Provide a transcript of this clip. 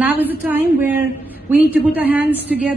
Now is the time where we need to put our hands together.